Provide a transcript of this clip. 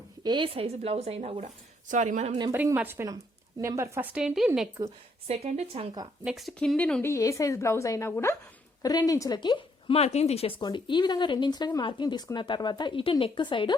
ఏ size blouse అయినా కూడా, sorry మనం నెంబరింగ్ మర్చిపోయినాం. నెంబర్ ఫస్ట్ ఏంటి? నెక్, సెకండ్ చంక, నెక్స్ట్ కింది నుండి ఏ సైజ్ బ్లౌజ్ అయినా కూడా 2 ఇంచులకి మార్కింగ్ తీసేసుకోండి. ఈ విధంగా 2 ఇంచులకి మార్కింగ్ తీసుకున్న తర్వాత ఇటు నెక్ సైడ్.